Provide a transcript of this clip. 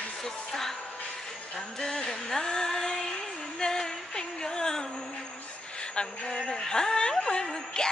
Under the night and everything goes. I'm gonna hide when we get.